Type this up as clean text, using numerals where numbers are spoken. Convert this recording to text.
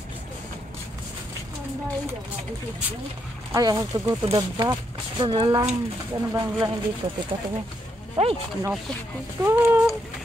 Ay, I have to go to the back. To the line. Ano ba ang line dito? Teka, teka. Ay, no. Go.